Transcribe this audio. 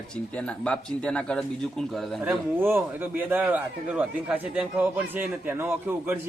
ચિંતા ના, બાપ ચિંતા ના કરે, બીજું કોણ કરે? અરે મુવો, એ તો બે દાડ હાથે કરું હાથીને ખાશે ત્યાં ખબર પડશે ને તેનો આખે ઉઘડશે.